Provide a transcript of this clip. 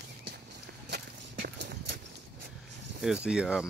Here's the